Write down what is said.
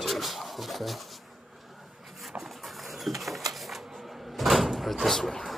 Okay. Right this way.